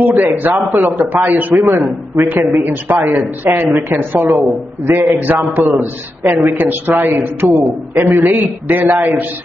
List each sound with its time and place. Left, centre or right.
0.0 s a man's voice: right
1.5 s speech: right
2.2 s a man's voice: right